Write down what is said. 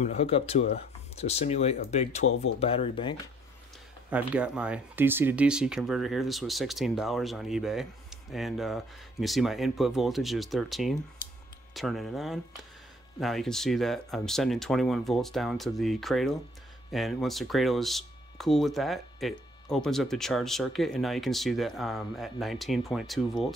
I'm going to hook up to simulate a big 12-volt battery bank. I've got my DC to DC converter here. This was $16 on eBay, and you can see my input voltage is 13. Turning it on. Now you can see that I'm sending 21 volts down to the cradle, and once the cradle is cool with that, it opens up the charge circuit, and now you can see that I'm at 19.2 volts.